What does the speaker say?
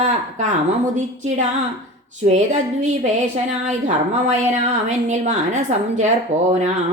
കാമമുദിച്ചിടാ ശ്വേതദ്വീപേശനായി ധർമ്മമയനാമെന്നിൽ മാനസം ചേർപ്പോനാ.